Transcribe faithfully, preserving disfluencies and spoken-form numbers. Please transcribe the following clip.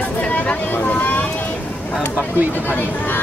Um, buckwheat honey.